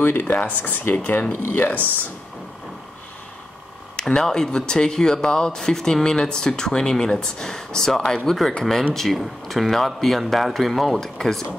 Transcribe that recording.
It asks you again, yes. Now it would take you about 15 minutes to 20 minutes. So I would recommend you to not be on battery mode, because